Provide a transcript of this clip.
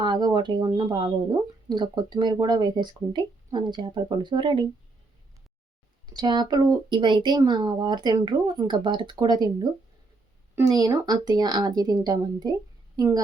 బాగా వాటరీగా ఉన్న బాగోదు. ఇంకా కొత్తిమీర కూడా వేసేసుకుంటే మన చేపల పులుసు రెడీ. చేపలు ఇవైతే మా వారు తినరు, ఇంకా భరత్ కూడా తినడు. నేను, అత్తయ్య, ఆద్య తింటామంతే. ఇంకా.